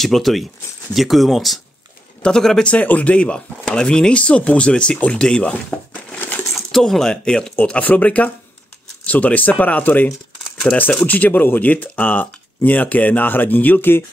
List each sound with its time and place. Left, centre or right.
0.0 s speech: centre
2.2 s speech: centre
2.6 s speech: left
6.1 s coin: left
6.5 s speech: centre
7.5 s speech: left
10.0 s a sound: centre
11.1 s speech: left